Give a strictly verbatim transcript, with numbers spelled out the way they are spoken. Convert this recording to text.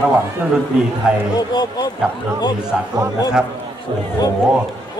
ระหว่างเครื่องดนตรีไทย กับดนตรีสากลนะครับ โอ้โห